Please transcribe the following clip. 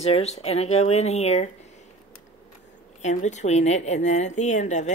And I go in here in between it, and then at the end of it.